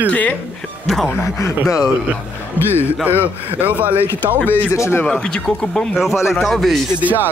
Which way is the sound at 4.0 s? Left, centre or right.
Left.